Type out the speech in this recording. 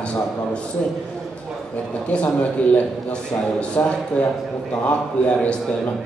Saakka ollut se, että kesämökille, jossa ei ole sähköjä, mutta on akkujärjestelmä.